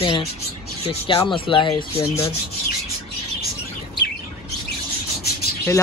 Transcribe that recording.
हैं कि क्या मसला है इसके अंदर।